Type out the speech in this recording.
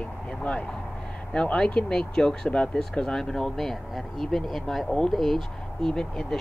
In life. Now, I can make jokes about this because I'm an old man, and even in my old age, even in the